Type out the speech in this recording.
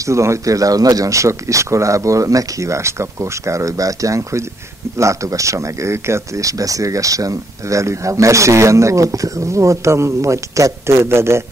Tudom, hogy például nagyon sok iskolából meghívást kap Kós Károly bátyánk, hogy látogassa meg őket, és beszélgessen velük, hát meséljen nekik. Voltam vagy kettőbe, de.